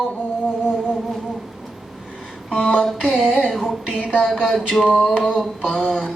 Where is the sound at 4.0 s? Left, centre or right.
Centre.